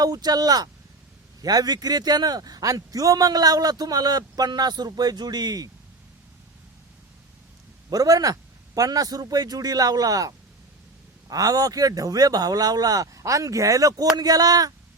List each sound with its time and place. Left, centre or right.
0.0 s a man's voice: right
7.9 s speech: right